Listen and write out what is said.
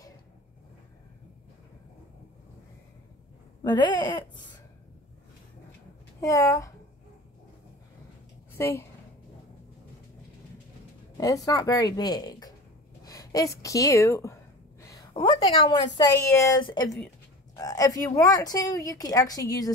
But it's, yeah, see, it's not very big. It's cute. One thing I want to say is, if you want to, you can actually use a